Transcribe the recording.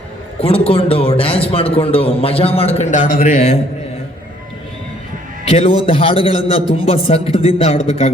ಕುಣ್ಕೊಂಡು, dance ಮಾಡಿಕೊಂಡು, ಮಜಾ ಮಾಡ್ಕೊಂಡು ಆಡಿದ್ರೆ, ಕೆಲವೊಂದು ಹಾಡುಗಳನ್ನ ತುಂಬಾ ಸಂಕಟದಿಂದ ಆಡ್ಬೇಕಾಗುತ್ತೆ.